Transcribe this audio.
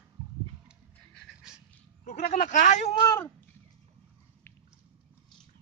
Gua kira kena kayu, Mar.